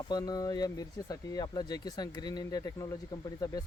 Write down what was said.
आपण या मिरचीसाठी आपला जय किसान green India technology कंपनीचा बेस.